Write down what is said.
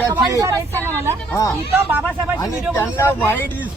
एक सांगा मला, इथं बाबासाहेबांची व्हिडिओ आणि त्यांना वाईट.